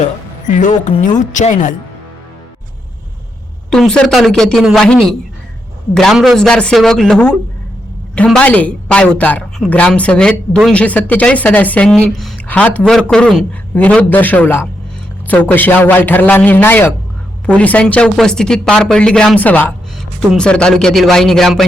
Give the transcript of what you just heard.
लोक news channel. Tumsar तालुक्यातील वाहिनी ग्रामरोजगार सेवक लहू ढंबाले पायउतार. ग्रामसभेत 247 सदस्यांनी हात वर करून विरोध दर्शवला. चौकशी अहवाल ठरला निर्णायक. पोलिसांच्या उपस्थितीत पार पडली ग्रामसभा. तुमसर तालुक्यातील वाहिनी ग्रामपंचायत.